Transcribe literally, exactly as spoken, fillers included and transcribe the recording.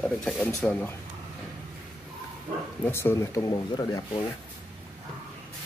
Đã được chạy âm sườn rồi. Nước sơn này tông màu rất là đẹp luôn nhé.